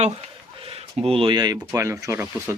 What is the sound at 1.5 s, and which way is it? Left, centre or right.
Speech, right.